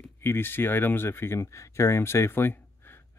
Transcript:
EDC items if you can carry them safely.